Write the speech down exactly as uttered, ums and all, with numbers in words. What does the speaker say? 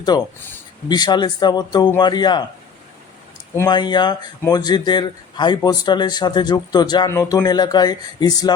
বিশাল স্থাপত্য উমারিয়া উমাইয়া মসজিদের হাইপোস্টাইলের সাথে যুক্ত, যা নতুন এলাকায় ইসলাম।